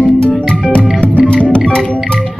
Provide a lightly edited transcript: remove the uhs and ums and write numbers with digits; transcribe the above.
(no speech)